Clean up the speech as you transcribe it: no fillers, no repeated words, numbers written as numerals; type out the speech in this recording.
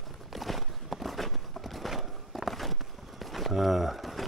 Ha.